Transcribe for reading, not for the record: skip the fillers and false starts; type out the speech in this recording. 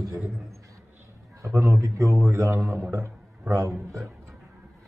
വെച്ചേക്കുന്നത്. അപ്പോൾ നോക്കിക്കോ, ഇതാണ് നമ്മുടെ പ്രാവുകൂട്ട്.